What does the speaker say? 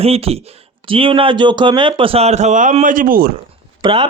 અહીંથી જીવના જોખમે પસાર થવા મજબૂર. પ્રાપ્ત.